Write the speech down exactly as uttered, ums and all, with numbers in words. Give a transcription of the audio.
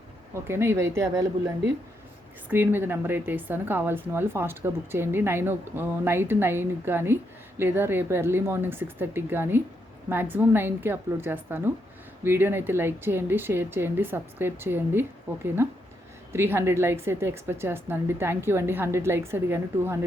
ఓకేనా? ఇవైతే అవైలబుల్ అండి. స్క్రీన్ మీద నెంబర్ అయితే ఇస్తాను. కావాల్సిన వాళ్ళు ఫాస్ట్గా బుక్ చేయండి. నైన్ నైట్ నైన్కి కానీ లేదా రేపు early morning six థర్టీకి కానీ, మ్యాక్సిమం నైన్కి అప్లోడ్ చేస్తాను. వీడియోని అయితే లైక్ చేయండి, షేర్ చేయండి, సబ్స్క్రైబ్ చేయండి. ఓకేనా? Three hundred likes అయితే ఎక్స్పెక్ట్ చేస్తున్నానండి. Thank you అండి. హండ్రెడ్ లైక్స్ అడిగాను, టూ హండ్రెడ్.